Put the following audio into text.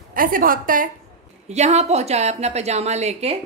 ऐसे भागता है, यहाँ पहुंचा है अपना पैजामा लेके।